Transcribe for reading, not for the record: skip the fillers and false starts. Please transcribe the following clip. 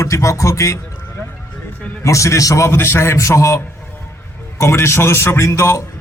কর্তৃপক্ষকে, মসজিদের সভাপতি সাহেব সহ কমিটির সদস্যবৃন্দ।